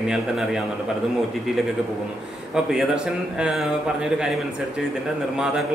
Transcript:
കഴിഞ്ഞാൽ തന്നെ അറിയാവുന്നുണ്ട്, പലതും OTTയിലേക്കൊക്കെ പോകുന്നു. അപ്പോൾ പ്രിയദർശൻ പറഞ്ഞൊരു കാര്യം അനുസരിച്ച് ഇതിന്റെ നിർമ്മാതാക്കൾ.